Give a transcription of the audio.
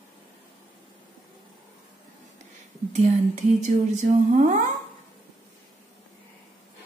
ધ્યાનથી જોડજો હો.